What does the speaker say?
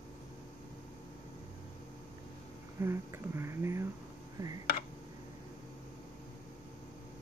Come on now. Alright.